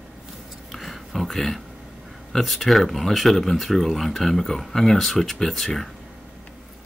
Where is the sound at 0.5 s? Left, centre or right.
Centre.